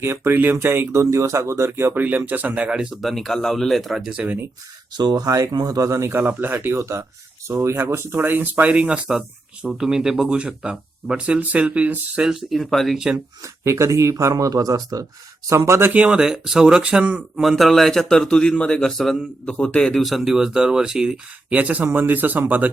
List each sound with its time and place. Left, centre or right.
0.0 s speech: right
0.9 s speech: right
1.9 s speech: right
3.0 s a man's voice: centre
4.9 s speech: right
5.2 s speech: right
6.4 s speech: right
6.7 s speech: right
8.7 s speech: centre
13.4 s speech: right
15.4 s speech: right
15.9 s speech: centre
17.4 s a man's voice: centre
21.5 s speech: right